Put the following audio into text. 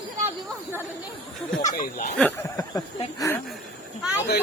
Sinabi mo, narinig. Okay lang. Hi. Okay.